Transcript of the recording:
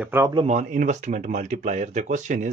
A problem on investment multiplier. The question is,